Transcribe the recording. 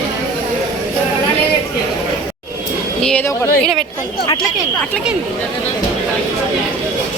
ఏదో ఒకటి ఈడ పెట్టుకోండి. అట్లకే అట్లకేంది.